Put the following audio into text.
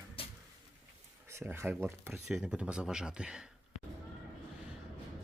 Все, хай Влад працює, не будемо заважати.